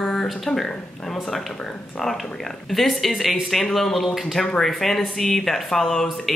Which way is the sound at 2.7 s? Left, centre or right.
Centre.